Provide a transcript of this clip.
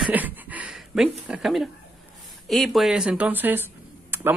Ven, acá mira. Y pues entonces vamos.